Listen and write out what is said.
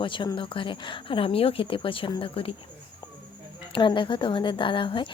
পছন্দ করে, আর আমিও খেতে পছন্দ করি। আর দেখো তোমাদের দাদা ভাই।